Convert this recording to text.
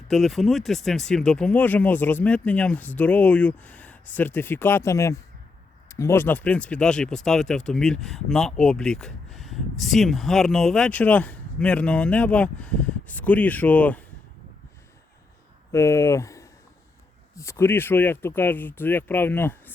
Телефонуйте, з цим всім допоможемо, з розмитненням, з дорогою, з сертифікатами. Можна, в принципі, навіть і поставити автомобіль на облік. Всім гарного вечора, мирного неба, скорішого, як то кажуть, як правильно.